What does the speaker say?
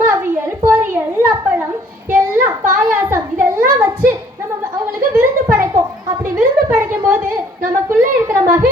அவியல், பொரியல், அப்பளம் எல்லாம், பாயாசம் இதெல்லாம் வச்சு நம்ம அவங்களுக்கு விருந்து படைப்போம். அப்படி விருந்து படைக்கும் போது நமக்குள்ள இருக்கிற மகிழ்ச்சி.